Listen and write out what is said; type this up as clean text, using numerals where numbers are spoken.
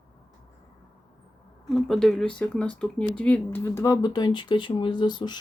Ну, подивлюсь, як наступні два бутончика чомусь засушила.